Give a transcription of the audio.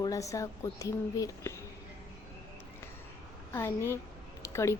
थोडासा कोथिंबीर आणि कढी.